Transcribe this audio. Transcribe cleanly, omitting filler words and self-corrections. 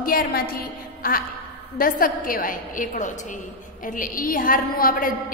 11માંથી આ દશક કહેવાય એકડો છે એ, એટલે એ હારનું આપણે.